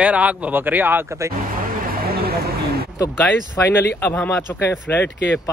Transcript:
यार आग भभक रही है, आग कतई। तो गाइस फाइनली अब हम आ चुके हैं फ्लैट के।